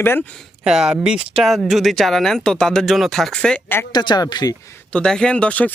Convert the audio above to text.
নেবেন, 20টা যদি চারা নেন তো তাদের জন্য থাকছে একটা চারা ফ্রি। তো দেখেন দর্শক।